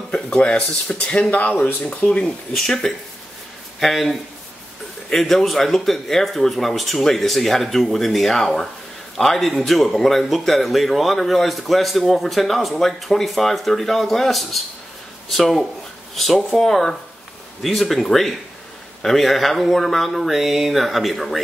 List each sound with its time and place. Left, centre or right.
0.1 s speech: left
1.3 s speech: left
2.2 s speech: centre
3.8 s a man's voice: centre